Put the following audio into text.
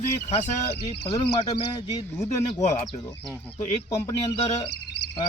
જે ખાસ જે ફલરિંગ માટે મેં જે દૂધ અને ગોળ આપ્યો હતો, તો એક પંપની અંદર.